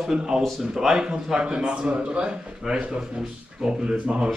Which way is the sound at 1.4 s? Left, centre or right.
Right.